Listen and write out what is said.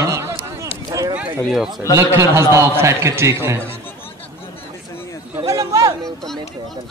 Lakhan Hansda offside के take में।